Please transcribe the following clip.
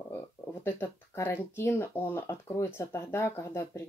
Вот этот карантин, он откроется тогда, когда